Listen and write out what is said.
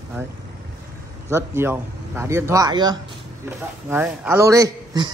Đấy. Rất nhiều, cả điện thoại nữa. Đấy, alo đi.